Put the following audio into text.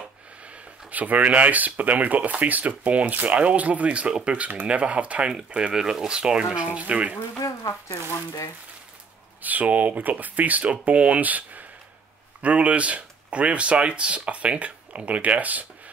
So very nice. But then we've got the Feast of Bones. But I always love these little books, and we never have time to play the little story missions, do we? We will have to one day. So we've got the Feast of Bones, Rulers, Grave Sites, I think, I'm going to guess.